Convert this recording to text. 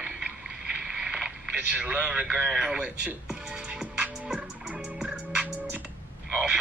Bitches love the gram. Oh wait, shit. Off.